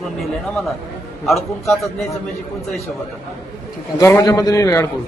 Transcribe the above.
नेलंय ना मला. अडकून काचत न्यायचं म्हणजे कोणचा हिशोब होता? दरवाजामध्ये नेले अडकून.